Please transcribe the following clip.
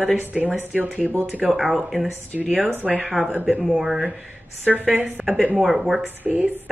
Another stainless steel table to go out in the studio so I have a bit more surface, a bit more workspace.